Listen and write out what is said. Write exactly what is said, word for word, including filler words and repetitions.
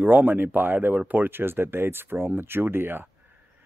Roman Empire, they were purchased the dates from Judea.